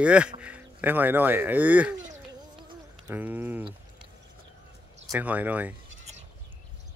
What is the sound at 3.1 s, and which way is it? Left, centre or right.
Speech, centre.